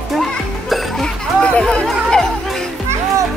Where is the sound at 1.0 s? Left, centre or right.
Centre.